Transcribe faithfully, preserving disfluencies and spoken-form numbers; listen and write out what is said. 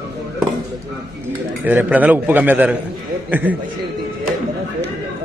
இதில் எப்படி இருந்தாலும் உப்பு கம்மியாக தான் இருக்கும்.